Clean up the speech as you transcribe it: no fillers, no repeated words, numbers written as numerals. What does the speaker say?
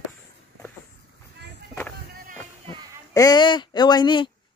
ए ए वहिनी.